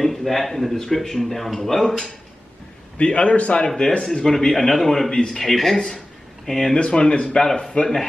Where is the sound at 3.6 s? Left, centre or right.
Centre.